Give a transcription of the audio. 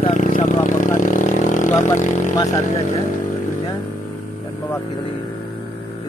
Kita bisa melaporkan luapan Kumasari saja tentunya dan mewakili.